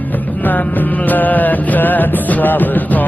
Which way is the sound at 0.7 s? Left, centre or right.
Left.